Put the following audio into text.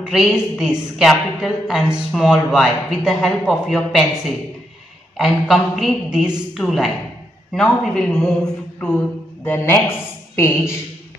Trace this capital and small y with the help of your pencil and complete these two lines. Now we will move to the next page.